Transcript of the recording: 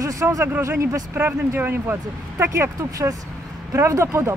Są zagrożeni bezprawnym działaniem władzy, tak jak tu przez prawdopodobnie.